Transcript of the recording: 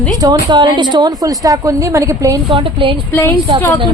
Stone కావాలంటే stone full stock ఉంది మనకి. ప్లెయిన్ కావాలంటే plain. Plain stock.